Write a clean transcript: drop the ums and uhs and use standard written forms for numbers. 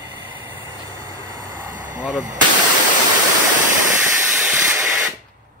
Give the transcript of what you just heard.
A lot of